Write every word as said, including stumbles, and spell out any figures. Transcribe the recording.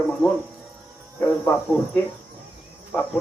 म्हणून त्यावेळेस बापू होते. बापू.